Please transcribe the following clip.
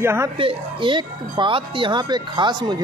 यहाँ पे एक बात यहाँ पे खास मुझे।